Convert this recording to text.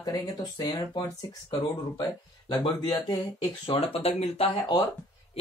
करेंगे तो 7.6 करोड़ रुपए लगभग दिए जाते हैं। एक स्वर्ण पदक मिलता है और